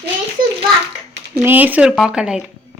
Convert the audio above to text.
ಮೈಸೂರು ಪಾಕ್. ಮೈಸೂರು ಪಾಕಲ್ಲ ಇದು.